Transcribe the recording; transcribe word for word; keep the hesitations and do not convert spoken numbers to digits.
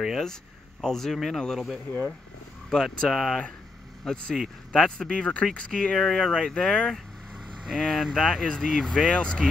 Areas. I'll zoom in a little bit here, but uh, let's see. That's the Beaver Creek ski area right there, and that is the Vail ski.